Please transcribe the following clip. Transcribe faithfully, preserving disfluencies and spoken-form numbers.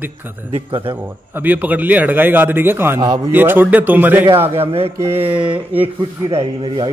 दिक्कत है, दिक्कत है बहुत। अब ये पकड़ लिया हड़गाई गादड़ी के कान, अब ये छोड़ दे तो मरे। जगह आ गया मैं कि एक फीट की रही मेरी हाइट।